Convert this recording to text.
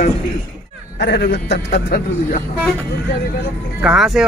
अरे रुक जा। कहाँ से?